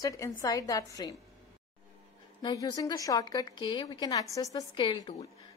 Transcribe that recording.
Inside that frame. Now using the shortcut K, we can access the scale tool.